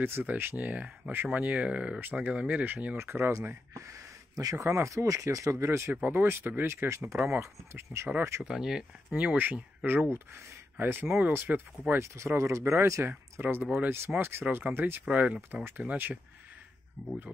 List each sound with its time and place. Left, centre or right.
0.0 s speech: right
3.0 s speech: right
8.5 s speech: centre
9.1 s speech: right
10.1 s speech: right
10.8 s speech: right
12.0 s speech: right
13.1 s speech: right
15.0 s speech: centre
15.5 s speech: right
17.0 s speech: centre